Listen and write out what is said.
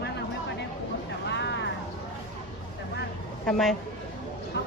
ว่าเราไม่ค่อยได้โพสต์แต่ว่า ทำไม เขา